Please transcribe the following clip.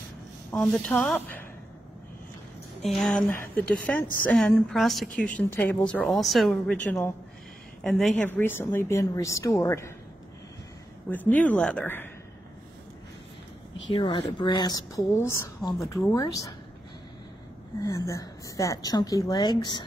on the top. And the defense and prosecution tables are also original, and they have recently been restored with new leather. Here are the brass pulls on the drawers and the fat chunky legs.